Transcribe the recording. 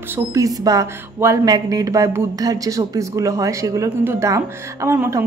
Showpiece বা ওয়াল magnet বা বুদ্ধার যে শোপিসগুলো হয় সেগুলোর কিন্তু দাম আমার মোটামুটি।